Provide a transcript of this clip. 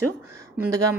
ముందుగా.